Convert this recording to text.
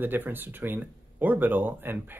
The difference between orbital and